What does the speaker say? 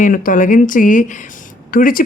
నేను తొలగించి తుడిచి.